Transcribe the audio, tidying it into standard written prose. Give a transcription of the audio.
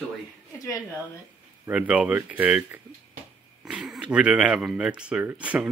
It's red velvet. Red velvet cake. We didn't have a mixer, so I'm